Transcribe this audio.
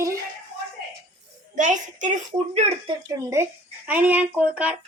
Guys, ഇത്തിരി food എടുത്തിട്ടുണ്ട്. അതിന് ഞാൻ കോഴിക്കാർ.